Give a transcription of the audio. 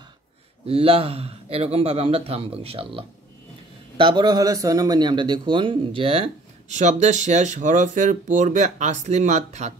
লাহ, এরকমভাবে আমরা থামবো ইনশাআল্লাহ। তারপরে হলো 6 নম্বর নিয়মটা দেখুন যে শব্দের শেষ হরফের পূর্বে আসলি মাদ থাকলে।